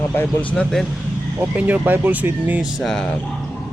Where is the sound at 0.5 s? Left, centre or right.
Centre.